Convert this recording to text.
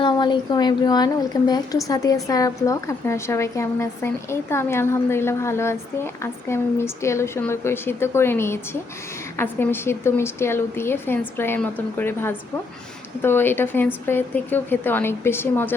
আসসালামু আলাইকুম everyone, welcome back to Sadia Sara blog. আপনারা সবাই কেমন আছেন? এই তো আমি আলহামদুলিল্লাহ ভালো আছি। আজকে আমি মিষ্টি আলু সুন্দর করে সিদ্ধ করে নিয়েছি। আজকে আমি সিদ্ধ মিষ্টি আলু দিয়ে ফ্রেঞ্চ ফ্রাইয়ের মতন করে ভাজবো। তো এটা ফ্রেঞ্চ ফ্রাইয়ের থেকেও খেতে অনেক বেশি মজা।